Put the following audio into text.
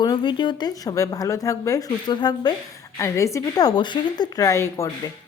কোনো ভিডিওতে। সবাই ভালো থাকবে, সুস্থ থাকবে, আর রেসিপিটা অবশ্যই কিন্তু ট্রাই করবে।